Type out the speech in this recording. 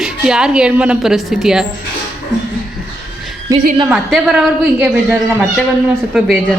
ಯಾರಿಗೆ ಹೇಳ್ಮ ನಮ್ಮ ಪರಿಸ್ಥಿತಿಯ? ಮಿಸ್, ಇನ್ನು ನಮ್ಮ ಅತ್ತೆ ಬರೋವರೆಗೂ ಹಿಂಗೆ ಬೇಜಾರು. ನಮ್ಮ ಅತ್ತೆ ಬಂದು ಒಂದು ಸ್ವಲ್ಪ ಬೇಜಾರು.